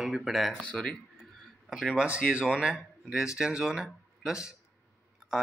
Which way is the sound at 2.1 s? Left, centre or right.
Centre.